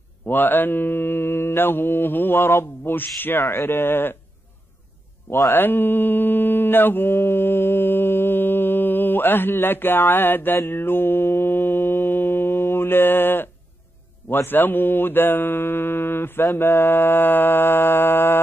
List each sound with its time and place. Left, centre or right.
0.3 s mantra: left
5.5 s mantra: left